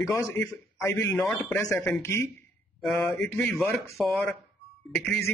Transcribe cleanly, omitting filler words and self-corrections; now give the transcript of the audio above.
Because if I will not press Fn key, it will work for decreasing.